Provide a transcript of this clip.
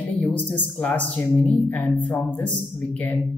Use this class Gemini, and from this we can